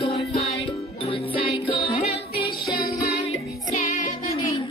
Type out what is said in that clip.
4, 5. Once I caught a fish alive. 7, 8.